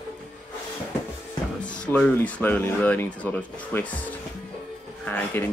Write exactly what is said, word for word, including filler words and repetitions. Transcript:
And I'm slowly, slowly learning to sort of twist and get